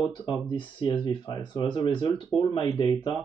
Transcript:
of this CSV file. So as a result, all my data